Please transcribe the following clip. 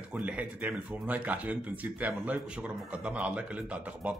تكون لحقت تعمل فيهم like عشان انت نسيت تعمل like، وشكرا مقدما على ال like اللي انت هتخبطه.